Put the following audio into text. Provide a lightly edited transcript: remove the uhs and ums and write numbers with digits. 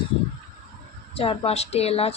4-5টি এলাচ।